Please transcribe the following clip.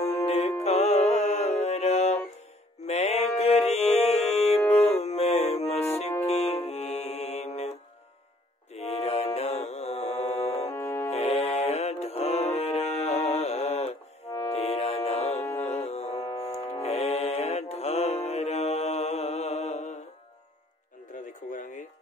अंधकारा। मैं गरीब मैं मस्कीन, तेरा नाम है आधारा, तेरा नाम है आधारा। अंतरा देखो करांगे।